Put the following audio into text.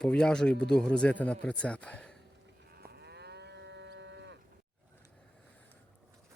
Пов'яжу і буду грузити на прицеп.